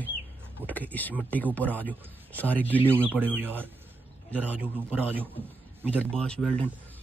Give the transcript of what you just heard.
उठ के इस मिट्टी के ऊपर आ जाओ, सारे गीले हुए पड़े हो यार। इधर आ जाओ, ऊपर आ जाओ, इधर बाश वेल्डन।